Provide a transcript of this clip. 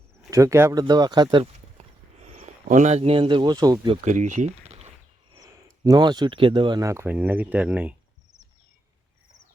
જોકે આપણે દવા ખાતર અનાજની અંદર ઓછો ઉપયોગ કરવી છે. ન છૂટકે દવા નાખવાની, નહીતર નહીં.